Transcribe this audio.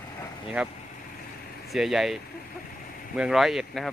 นี่ครับ เสียใหญ่ เมืองร้อยเอ็ดนะครับ